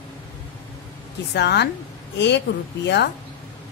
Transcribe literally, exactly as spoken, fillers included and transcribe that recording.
किसान एक रुपया।